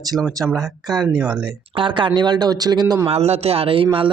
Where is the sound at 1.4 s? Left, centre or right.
Right.